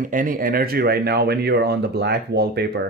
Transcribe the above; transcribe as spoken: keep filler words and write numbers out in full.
Any energy right now when you're on the black wallpaper.